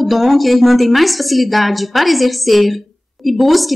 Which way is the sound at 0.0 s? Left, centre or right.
Centre.